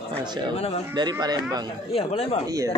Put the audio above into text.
Masya Allah. Mana, Bang? Dari Palembang. Iya, Palembang. Iya.